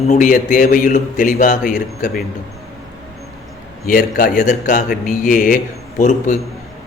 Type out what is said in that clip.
உன்னுடைய தேவையிலும் தெளிவாக இருக்க வேண்டும். எதற்காக நீயே பொறுப்பு.